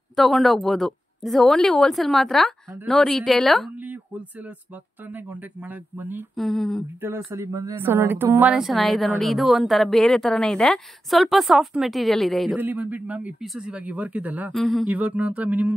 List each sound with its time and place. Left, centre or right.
0.1 s speech: centre